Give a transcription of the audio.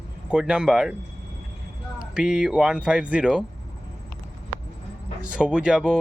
Code number P150, সবুজাভ।